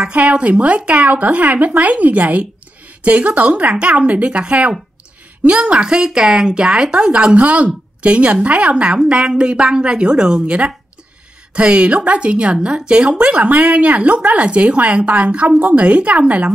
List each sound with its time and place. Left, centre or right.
0.0 s a woman's voice: right